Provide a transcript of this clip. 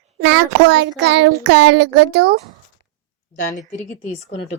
నాకు అధికారం కలుగదు. దాన్ని తిరిగి తీసుకొనుటకు.